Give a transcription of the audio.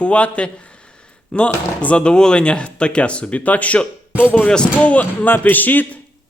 Ну, задоволення таке собі. Так що обов'язково напишіть.